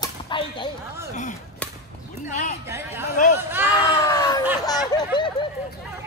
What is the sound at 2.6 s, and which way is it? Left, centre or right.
Speech, centre.